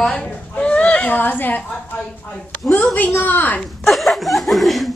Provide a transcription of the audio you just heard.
Closet. Moving on.